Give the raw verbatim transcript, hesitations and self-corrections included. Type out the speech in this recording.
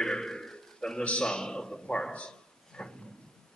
Than the sum of the parts.